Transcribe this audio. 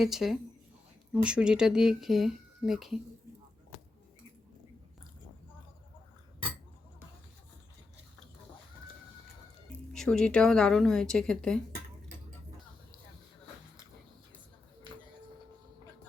হয়েছে। সুজিটা দিয়ে খেয়ে দেখি। সুজিটাও দারুণ হয়েছে খেতে।